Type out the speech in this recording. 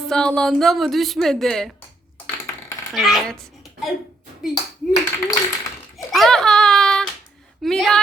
Sağlandı ama düşmedi. Evet. Aa! Miray.